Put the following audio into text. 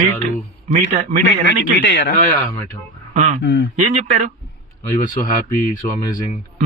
Meet అయ్యారా Nikhil? Meet అయ్యారా? Yeah, met him. ఏం చెప్పారు? He was so happy, so amazing.